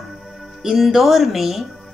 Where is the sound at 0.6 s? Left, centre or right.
Right.